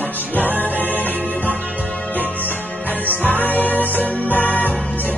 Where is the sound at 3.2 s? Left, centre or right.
Left.